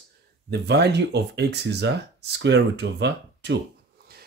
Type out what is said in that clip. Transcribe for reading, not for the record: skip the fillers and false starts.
The value of x is a square root of 2.